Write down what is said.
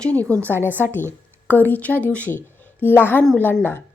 निघून जाण्यासाठी करीच्या दिवशी लहान मुलांना.